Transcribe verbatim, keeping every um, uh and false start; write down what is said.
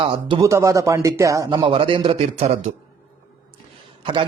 ಅದ್ಭುತವಾದ ಪಾಂಡಿತ್ಯ ನಮ್ಮ ವರದೇಂದ್ರ ತೀರ್ಥರದ್ದು. ಹಾಗಾಗಿ.